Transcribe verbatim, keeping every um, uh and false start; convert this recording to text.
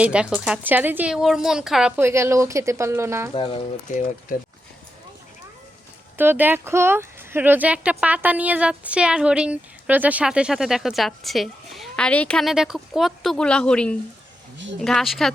এই দেখো খাচ্ছে। আরে যে ওর মন খারাপ হয়ে গেল, ও খেতে পারলো না। দাঁড়াও, কেউ একটা। তো দেখো রোজা একটা পাতা নিয়ে যাচ্ছে আর হরিণ রোজার সাথে সাথে দেখো যাচ্ছে। আর এইখানে দেখো কতগুলা হরিণ ঘাস খাচ্ছে।